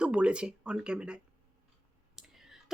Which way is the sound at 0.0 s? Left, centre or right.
Right.